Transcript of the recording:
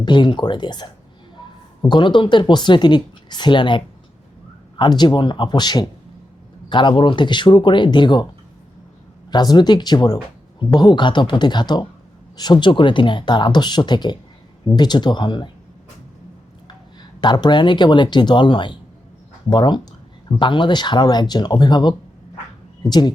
বিলীন করে দিয়েছেন। গণতন্ত্রের প্রশ্নে তিনি ছিলেন এক আজীবন আপোষহীন। কারাবরণ থেকে শুরু করে দীর্ঘ রাজনৈতিক জীবনেও বহু ঘাত প্রতিঘাত সহ্য করে তিনি তার আদর্শ থেকে বিচ্যুত হন নাই। তার প্রয়াণে কেবল একটি দল নয়, বরং বাংলাদেশ হারালো একজন অভিভাবক, যিনি।